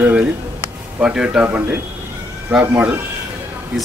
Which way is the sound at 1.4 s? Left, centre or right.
Right.